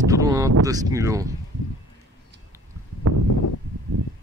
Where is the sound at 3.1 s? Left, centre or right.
Right.